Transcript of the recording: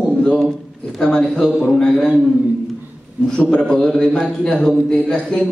Mundo está manejado por un suprapoder de máquinas donde la gente